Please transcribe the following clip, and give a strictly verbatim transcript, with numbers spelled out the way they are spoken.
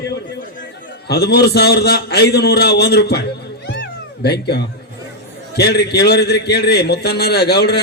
ಹದಿಮೂರು ಸಾವಿರದ ಐದು ನೂರ ಒಂದ್ ರೂಪಾಯಿ. ಬೆಂಕಿ ಕೇಳ್ರಿ, ಕೇಳೋರಿದ್ರಿ ಕೇಳ್ರಿ ಮುತ್ತಣ್ಣರ ಗೌಡ್ರ.